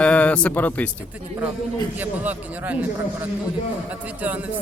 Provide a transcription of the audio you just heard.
сепаратистів. Это неправда. Я была в Генеральной прокуратуре, ответила на